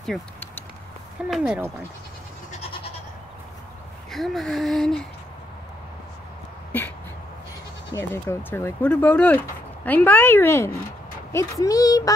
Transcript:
Through. Come on, little one. Come on. The other goats are like, what about us? I'm Byron. It's me,